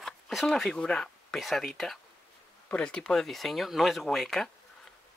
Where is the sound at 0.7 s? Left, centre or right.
Centre.